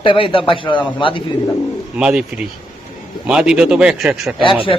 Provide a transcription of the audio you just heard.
ভাই 2200 টাকা দাম আছে, মাদি ফিরে দিলাম। মাদি ফ্রি। মাদিটা তো ভাই 100 100 টাকা। 100।